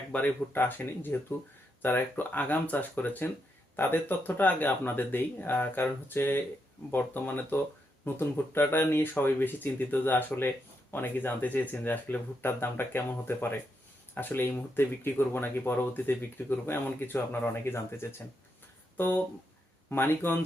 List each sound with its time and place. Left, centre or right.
0.1 s speech: centre
0.5 s speech: left